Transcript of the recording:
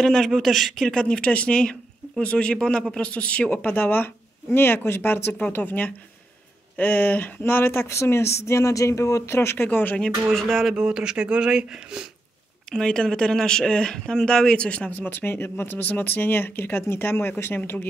Weterynarz był też kilka dni wcześniej u Zuzi, bo ona po prostu z sił opadała. Nie jakoś bardzo gwałtownie. No ale tak w sumie z dnia na dzień było troszkę gorzej. Nie było źle, ale było troszkę gorzej. No i ten weterynarz tam dał jej coś na wzmocnienie kilka dni temu, jakoś nie wiem, drugi.